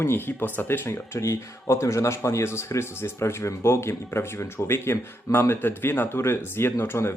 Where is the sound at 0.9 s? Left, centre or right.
Left.